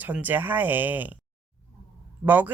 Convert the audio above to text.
전제하에.